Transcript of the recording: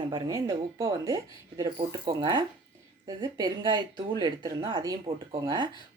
பாருங்கள், இந்த உப்பை வந்து இதில் போட்டுக்கோங்க. இது பெருங்காயத்தூள் எடுத்திருந்தோம், அதையும் போட்டுக்கோங்க.